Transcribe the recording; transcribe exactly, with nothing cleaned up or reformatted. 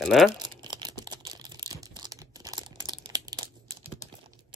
かな。